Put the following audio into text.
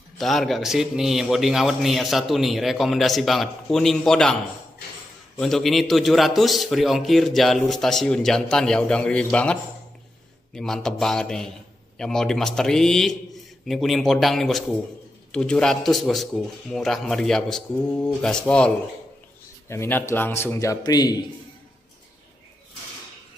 Ntar gak kesit nih, body ngawet nih F1 nih, rekomendasi banget. Kuning podang. Untuk ini 700 free ongkir jalur stasiun, jantan ya, udah ngeri banget. Ini mantep banget nih. Yang mau dimasteri, ini kuning podang nih bosku. 700 bosku, murah meriah bosku, gaspol. Yang minat langsung japri.